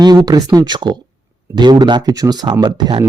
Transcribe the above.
నీవు ప్రశ్నించుకో, దేవుడు నాకు ఇచ్చిన సామర్థ్యాన్ని.